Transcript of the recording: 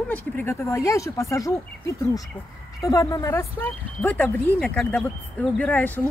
Луночки приготовила, я еще посажу петрушку, чтобы она наросла. В это время, когда вот убираешь.